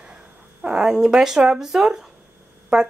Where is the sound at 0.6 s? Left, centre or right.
Centre.